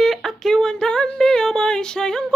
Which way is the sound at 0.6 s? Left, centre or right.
Left.